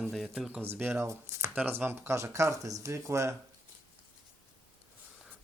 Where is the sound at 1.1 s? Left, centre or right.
Right.